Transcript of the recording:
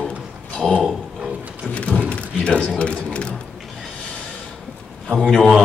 더 뜻깊은 일이라는 생각이 듭니다. 한국 영화.